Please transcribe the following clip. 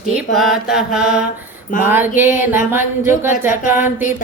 పాతః మార్గేణ మంజుకచకాంతి.